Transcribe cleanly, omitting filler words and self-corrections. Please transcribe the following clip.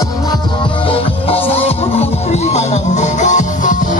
Putri mana Putri?